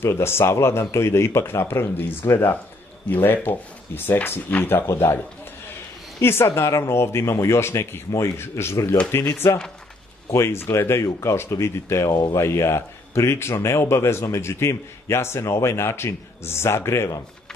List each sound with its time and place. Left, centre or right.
0.0 s speech: left
4.8 s speech: left
12.1 s speech: left
12.4 s speech: left